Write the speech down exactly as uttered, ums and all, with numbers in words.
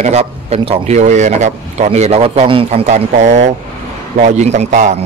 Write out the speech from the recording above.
นะครับเป็นของ ที โอ เอ นะครับก่อนอื่นเราก็ต้องทำการโป๊ รอยยิงต่าง